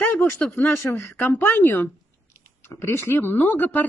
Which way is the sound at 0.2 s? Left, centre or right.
Left.